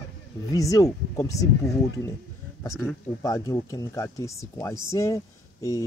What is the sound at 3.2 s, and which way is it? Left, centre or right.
Speech, centre.